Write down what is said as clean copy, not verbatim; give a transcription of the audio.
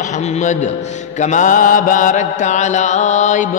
محمد كما باركت على.